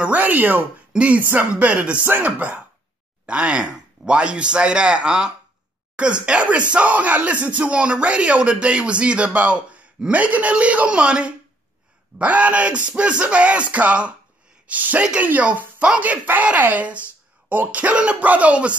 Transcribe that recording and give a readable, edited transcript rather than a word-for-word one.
The radio needs something better to sing about. Damn, why you say that, huh? Because every song I listened to on the radio today was either about making illegal money, buying an expensive ass car, shaking your funky fat ass, or killing the brother over.